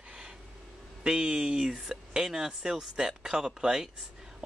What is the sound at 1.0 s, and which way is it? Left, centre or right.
Speech, right.